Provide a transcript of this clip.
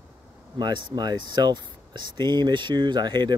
My self-esteem issues. I hated